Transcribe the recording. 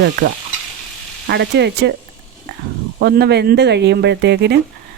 വെക്കുക. അടച്ച് വെച്ച് ഒന്ന് വെന്ത് കഴിയുമ്പോഴത്തേക്കിന്.